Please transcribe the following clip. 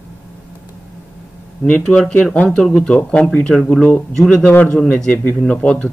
নেটওয়ার্কের অন্তর্গত কম্পিউটারগুলো জুড়ে দেওয়ার জন্য যে বিভিন্ন পদ্ধতি।